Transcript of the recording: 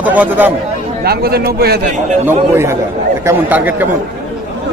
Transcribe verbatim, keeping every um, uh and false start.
কত কত দাম? দাম কত? নব্বই হাজার। নব্বই হাজার। কেমন টার্গেট কেমন?